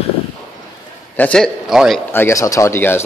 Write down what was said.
That's it. All right, I guess I'll talk to you guys.